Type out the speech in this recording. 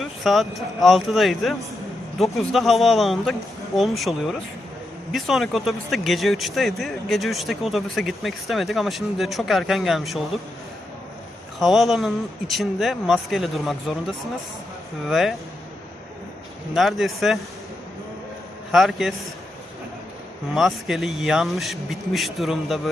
Saat 6'daydı. 9'da havaalanında olmuş oluyoruz. Bir sonraki otobüs de gece 3'teydi. Gece 3'teki otobüse gitmek istemedik ama şimdi de çok erken gelmiş olduk. Havaalanının içinde maskeyle durmak zorundasınız ve neredeyse herkes maskeli, yanmış bitmiş durumda.